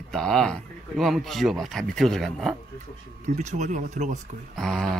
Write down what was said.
있다. 이거 한번 뒤집어봐. 다 밑으로 들어갔나? 불 비춰가지고 아마 들어갔을 거예요. 아.